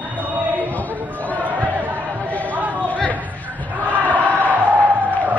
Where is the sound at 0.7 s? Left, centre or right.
Left.